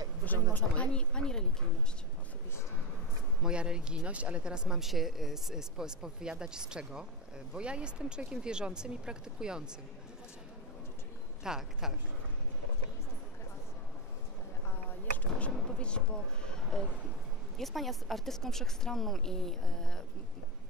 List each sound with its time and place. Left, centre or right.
0.2 s speech: left
0.9 s speech: centre
3.4 s speech: centre
11.4 s speech: centre
15.1 s a sound: left
17.6 s a woman's voice: centre